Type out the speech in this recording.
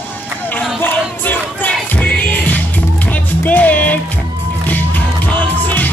I want to break free. Touch me. I want to.